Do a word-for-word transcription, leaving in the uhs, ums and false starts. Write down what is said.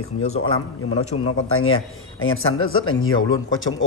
Không nhớ rõ lắm, nhưng mà nói chung nó con tai nghe anh em săn rất rất là nhiều luôn, có chống.